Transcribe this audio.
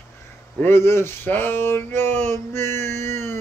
For the Sound of Music.